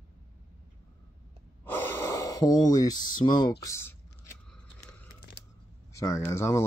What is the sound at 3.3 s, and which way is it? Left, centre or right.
Speech, centre.